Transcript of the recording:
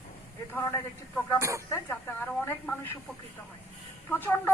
এ ধরনের একটি প্রোগ্রাম করতে, যাতে আরো অনেক মানুষ উপকৃত হয়। প্রচন্ড।